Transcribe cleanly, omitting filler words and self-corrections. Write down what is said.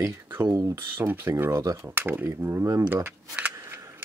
Called something or other, I can't even remember.